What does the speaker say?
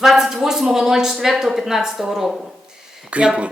28.04.15 року. У квітні.